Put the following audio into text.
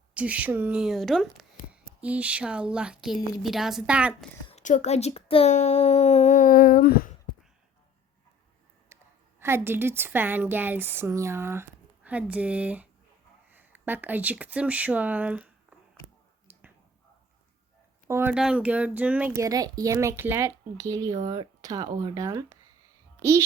düşünüyorum. İnşallah gelir birazdan. Çok acıktım. Hadi lütfen gelsin ya. Hadi. Bak acıktım şu an. Oradan gördüğüme göre yemekler geliyor ta oradan.